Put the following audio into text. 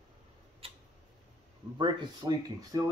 Brick is leaking, still.